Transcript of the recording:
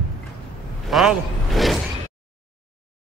Paulo?